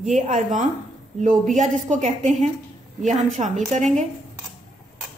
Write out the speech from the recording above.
ये अरवा लोबिया जिसको कहते हैं, ये हम शामिल करेंगे।